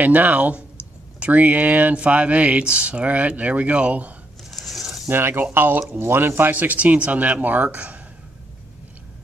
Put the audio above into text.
And now 3 5/8. All right, there we go. Then I go out 1 5/16 on that mark.